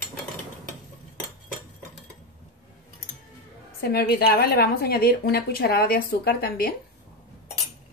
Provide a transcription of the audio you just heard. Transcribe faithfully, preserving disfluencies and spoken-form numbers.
Se me olvidaba, le vamos a añadir una cucharada de azúcar también.